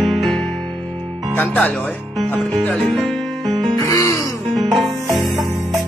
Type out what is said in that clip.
Cantalo, ¿eh? Aprendete la letra.